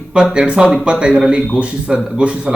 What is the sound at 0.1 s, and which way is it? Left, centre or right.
A man's voice, centre.